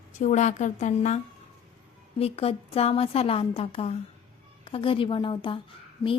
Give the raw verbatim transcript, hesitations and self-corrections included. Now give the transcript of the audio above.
चिवडा करताना विकतचा मसाला आणता का का घरी बनवता? मी.